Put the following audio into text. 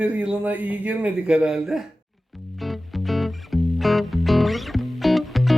Yılına iyi girmedik herhalde.